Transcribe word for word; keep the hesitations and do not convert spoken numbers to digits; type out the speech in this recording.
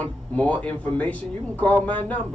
More information, you can call my number.